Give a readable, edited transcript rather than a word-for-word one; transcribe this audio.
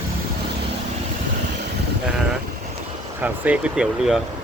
นะฮะ คาเฟ่ก๋วยเตี๋ยวเรือ